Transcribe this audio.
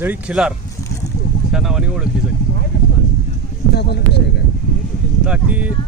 खिलार ह्या नावाने ओळखली जाते. दाताला कशी आहे काय? दाती.